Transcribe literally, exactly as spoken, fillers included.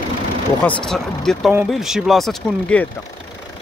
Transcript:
وخاصك تدي الطوموبيل في شي بلاصة تكون مقاده.